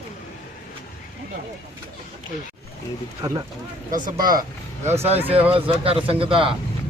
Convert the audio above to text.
ಕಸಬಾ ವ್ಯವಸಾಯ ಸೇವಾ ಸಹಕಾರ ಸಂಘದ.